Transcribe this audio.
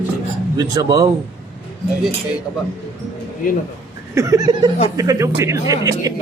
With sabaw. Hindi, kay taba. Yun na to. Hindi ka pili.